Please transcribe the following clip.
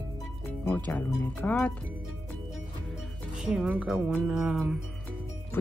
Ochi alunecat și încă un